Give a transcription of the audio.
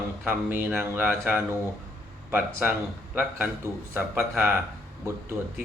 Dhammenaṃ rājāno pajaṃ rakkhantu sabbadā. บทสวดที่